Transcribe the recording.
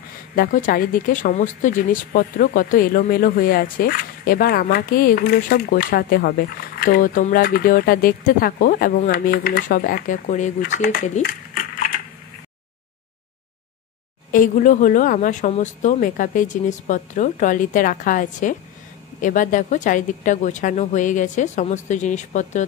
দেখো চারিদিকে সমস্ত জিনিসপত্র কত এলোমেলো হয়ে আছে। এবার আমাকে এগুলো সব গোছাতে হবে। তো তোমরা ভিডিওটা দেখতে থাকো এবং আমি এগুলো সব এক এক করে গুছিয়ে ফেলি। এইগুলো হলো আমার সমস্ত মেকআপের জিনিসপত্র ট্রলিতে রাখা আছে। এবার দেখো চারিদিকটা গোছানো হয়ে গেছে, সমস্ত জিনিসপত্র।